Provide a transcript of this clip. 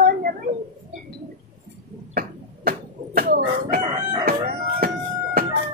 Nyeri.